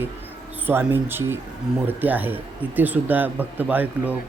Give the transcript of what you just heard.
स्वामींची मूर्ती आहे. इथे सुद्धा भक्त भाविक लोक.